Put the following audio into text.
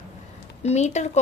Metre.